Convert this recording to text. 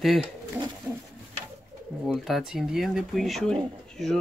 Voltați indieni de puișori și jos.